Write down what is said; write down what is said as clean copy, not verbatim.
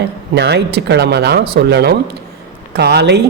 ஞாயிற்றுக்கிழமை தான் சொல்லணும். காலை.